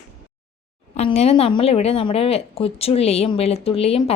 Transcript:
അങ്ങനെ നമ്മളിവിടെ നമ്മുടെ കൊച്ചുള്ളിയും വെളുത്തുള്ളിയും.